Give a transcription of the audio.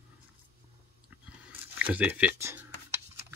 Because they fit.